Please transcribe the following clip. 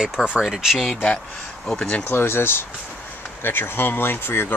A perforated shade that opens and closes. Got your HomeLink for your